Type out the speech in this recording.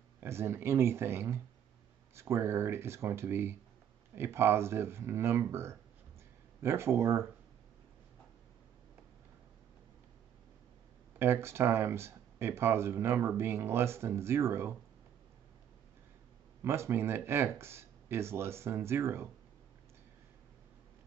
as in anything, squared is going to be a positive number. Therefore, x times a positive number being less than 0 must mean that x is less than 0.